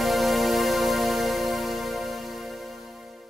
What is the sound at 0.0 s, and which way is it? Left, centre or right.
Music, centre.